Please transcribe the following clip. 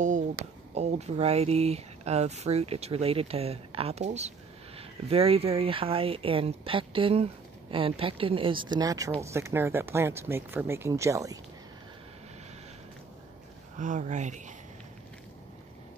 Old, old variety of fruit. It's related to apples. Very, very high in pectin, and pectin is the natural thickener that plants make for making jelly. Alrighty.